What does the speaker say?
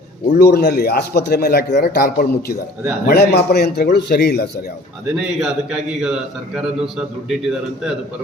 ಉಳ್ಳೂರಿನಲ್ಲಿ ಆಸ್ಪತ್ರೆ ಮೇಲೆ ಹಾಕಿದ್ದಾರೆ, ಟಾರ್ಪಲ್ ಮುಚ್ಚಿದ್ದಾರೆ. ಮಳೆ ಮಾಪನ ಯಂತ್ರಗಳು ಸರಿ ಇಲ್ಲ ಸರ್ ಯಾವುದು. ಅದನ್ನೇ ಈಗ ಅದಕ್ಕಾಗಿ ಈಗ ಸರ್ಕಾರನೂ ಸಹ ದುಡ್ಡಿಟ್ಟಿದಾರಂತೆ ಅದು.